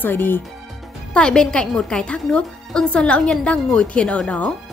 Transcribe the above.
Rời đi. Tại bên cạnh một cái thác nước, Ưng Sơn lão nhân đang ngồi thiền ở đó.